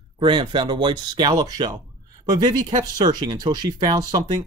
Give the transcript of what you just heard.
Graham found a white scallop shell, but Vivi kept searching until she found something